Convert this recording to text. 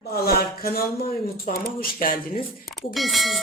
Merhabalar, kanalıma ve mutfağıma hoş geldiniz. Bugün